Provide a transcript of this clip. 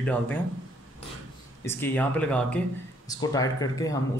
डालते हैं, इसके यहाँ पे लगा के इसको टाइट करके हम।